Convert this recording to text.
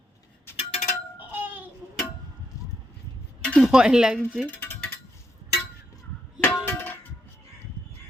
ভয় লাগছে।